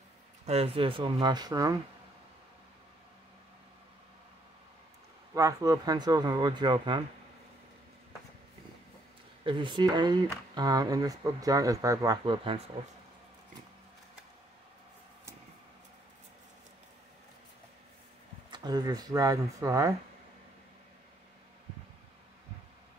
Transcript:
There's this little mushroom. Black little pencils and a little gel pen. If you see any in this book done, it's by Black Widow Pencils. There's this dragonfly.